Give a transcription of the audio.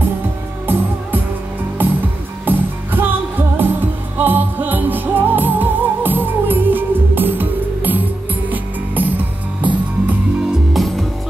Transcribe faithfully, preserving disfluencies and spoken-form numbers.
Conquer or control we.